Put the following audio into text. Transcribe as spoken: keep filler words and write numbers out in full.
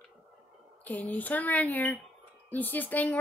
Okay, and you turn around here, and you see this thing.